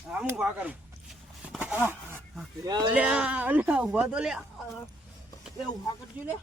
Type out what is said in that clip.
હા, હું ઉભા કરું. અલ્યા, અલ્યા, ઉભા તો લે. લે, ઉભા કરજો લે.